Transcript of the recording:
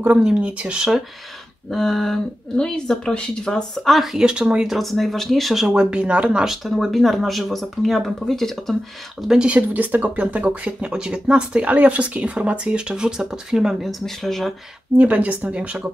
Ogromnie mnie cieszy. No i zaprosić Was, ach, jeszcze moi drodzy, najważniejsze, że webinar nasz, ten webinar na żywo, zapomniałabym powiedzieć o tym, odbędzie się 25 kwietnia o 19, ale ja wszystkie informacje jeszcze wrzucę pod filmem, więc myślę, że nie będzie z tym większego